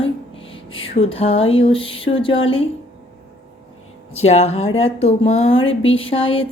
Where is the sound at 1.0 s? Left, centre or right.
Left.